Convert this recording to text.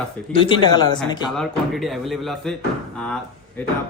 আছে, ঠিক আছে? দুই তিনটা colour আছে নাকি? Colour quantity available আছে। এটা।